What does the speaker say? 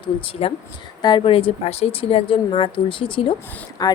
তুলছিলাম। তারপরে যে পাশেই ছিল একজন মা তুলসী ছিল, আর।